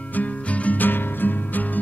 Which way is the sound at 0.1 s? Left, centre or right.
Left.